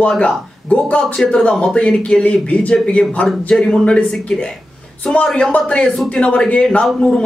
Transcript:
ಗೋಕಾಕ್ ಕ್ಷೇತ್ರದ ಮತ ಎಣಿಕೆಯಲ್ಲಿ ಬಿಜೆಪಿಗೆ ಭರ್ಜರಿ ಮುನ್ನಡೆ ಸಿಕ್ಕಿದೆ. ಸುಮಾರು 80ನೇ ಸುತ್ತಿನವರೆಗೆ 400.